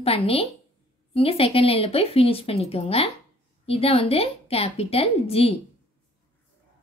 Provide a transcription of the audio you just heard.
பண்ணி இங்கே செகண்ட் லைனில் போய் ஃபினிஷ் பண்ணிக்கோங்க. இதுதான் வந்து கேபிட்டல் ஜி.